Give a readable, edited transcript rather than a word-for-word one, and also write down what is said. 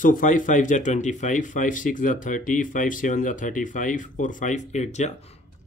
सो 5 5 जा 25, 5 6 जा 30, 5 7 जा 35 और 5 8 जा।